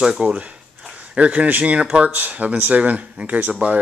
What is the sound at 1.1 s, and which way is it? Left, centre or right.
Speech, right.